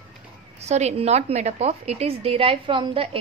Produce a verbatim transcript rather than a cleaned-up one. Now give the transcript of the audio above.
Sorry, not made up of, it is derived from the.